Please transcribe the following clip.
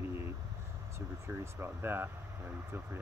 88. So if you're curious about that, you feel free to